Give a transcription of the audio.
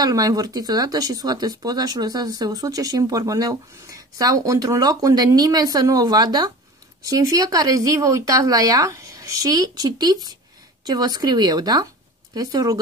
Îl mai învârtiți odată și scoateți poza și o lăsați să se usuce și în portmoneu sau într-un loc unde nimeni să nu o vadă și în fiecare zi vă uitați la ea și citiți ce vă scriu eu, da? Că este o rugăciune.